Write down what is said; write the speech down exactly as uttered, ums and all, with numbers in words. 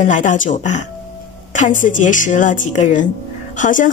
来到酒吧，看似结识了几个人，好像。